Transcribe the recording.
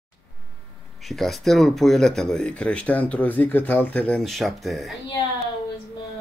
Și castelul puiuletelui creștea într-o zi cât altele în 7. Ia auzi, mă.